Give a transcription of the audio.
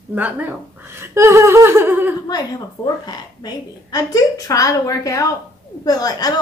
Not now. I might have a 4-pack, maybe. I do try to work out, but like I don't.